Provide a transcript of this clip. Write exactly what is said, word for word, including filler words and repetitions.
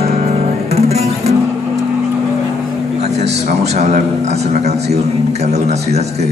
Gracias. Vamos a hablar, a hacer una canción que habla de una ciudad que